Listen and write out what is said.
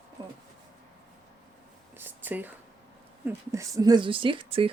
З цих. Ну, не з усіх цих.